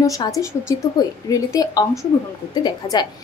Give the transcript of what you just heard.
সাজে সজ্জিত হয়ে র্যালিতে অংশগ্রহণ করতে দেখা যায়।